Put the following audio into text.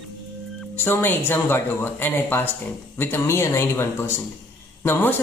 So my exam got over and I passed 10th with a mere 91%. Now most of